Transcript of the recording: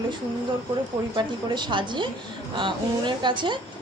সুন্দর করে পরিপাটি করে সাজিয়ে উনুনের কাছে।